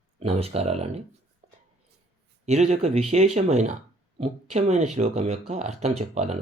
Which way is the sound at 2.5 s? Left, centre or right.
Right.